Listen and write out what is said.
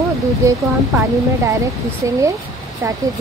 दूधे को हम पानी में डायरेक्ट पीसेंगे ताकि।